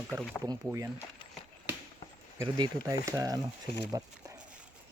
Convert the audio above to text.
Magkarugtong po yan. Pero dito tayo sa ano, sa gubat.